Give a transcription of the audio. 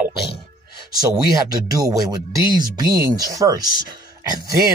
So we have to do away with these beings first, and then